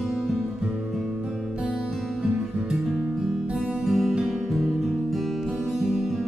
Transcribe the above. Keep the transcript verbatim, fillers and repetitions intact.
(no speech)